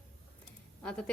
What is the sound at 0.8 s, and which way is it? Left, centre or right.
Speech, centre.